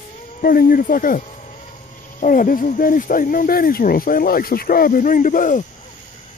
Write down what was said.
Burning you the fuck up. All right, this is Danny Staten on Danny's World saying like, subscribe, and ring the bell.